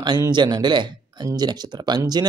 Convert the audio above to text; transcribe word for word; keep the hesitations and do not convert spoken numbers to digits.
അഞ്ചെണ്ണം ഉണ്ട് അല്ലേ? അഞ്ച് നക്ഷത്രം. അപ്പം അഞ്ചിന്.